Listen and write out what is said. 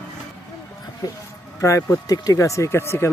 আপনি প্রায় প্রত্যেকটি গাছে ক্যাপসিকাম।